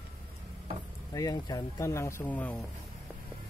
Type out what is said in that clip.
Nah, yang jantan langsung mau.